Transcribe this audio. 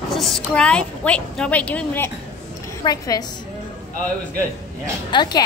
Subscribe. Wait, no, wait, give me a minute. Breakfast. Oh, it was good. Yeah. Okay.